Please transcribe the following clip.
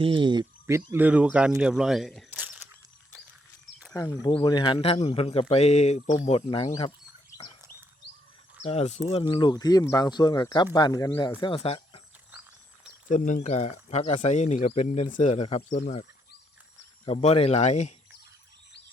นี่ปิดฤดูกาลเรียบร้อย ทางผู้บริหารท่านเพิ่นก็ไปโปรโมทหนังครับ ส่วนลูกทีมบางส่วนก็กลับบ้านกันแล้วแซวซะ ส่วนหนึ่งก็พักอาศัยอยู่นี่ก็เป็นแดนเซอร์นะครับ ส่วนมาก ก็บ่ได้หลาย